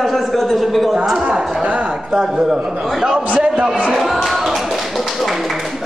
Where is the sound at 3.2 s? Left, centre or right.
Right.